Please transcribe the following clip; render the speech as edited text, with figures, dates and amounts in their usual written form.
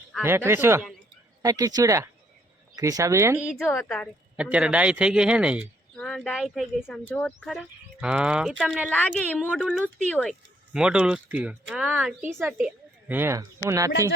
હે ક્રિશુ, હે કિચુડા, ક્રિશાબેન. ઈ જો અત્યારે. અત્યારે ડાઈ થઈ ગઈ છે ને ઈ? હા, ડાઈ થઈ ગઈ છે, આમ જો જ ખરા. હા. એ તમને લાગે એ મોઢું લૂસતી હોય. મોઢું લૂસતી હોય. હા, ટી શર્ટ. હે, હું નાથી.